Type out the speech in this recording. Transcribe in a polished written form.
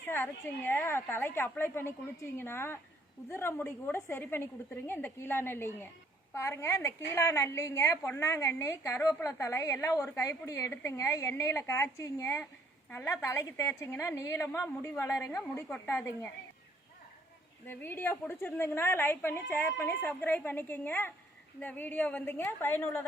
அரைச்சிங்க தலைக்கு அப்ளை பண்ணி குளிச்சிங்கன்னா உதிர முடி கூட சரி பண்ணி கொடுத்துருங்க இந்த கீழாநெல்லிங்க. பாருங்கள், இந்த கீழா நல்லிங்க, பொன்னாங்கண்ணி, கருவேப்பிலை தழை எல்லாம் ஒரு கைப்பிடி எடுத்துங்க, எண்ணெயில் காய்ச்சிங்க, நல்லா தலைக்கு தேய்ச்சிங்கன்னா நீளமாக முடி வளருங்க, முடி கொட்டாதுங்க. இந்த வீடியோ பிடிச்சிருந்துங்கன்னா லைக் பண்ணி, ஷேர் பண்ணி, சப்ஸ்கிரைப் பண்ணிக்கிங்க. இந்த வீடியோ வந்துங்க பயனுள்ளதாக.